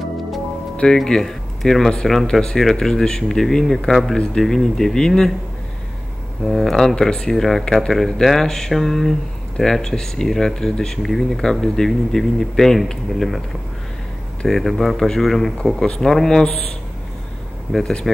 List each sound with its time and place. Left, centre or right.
0.9 s speech: centre
6.4 s speech: centre
7.9 s speech: centre
14.5 s speech: centre
18.1 s speech: centre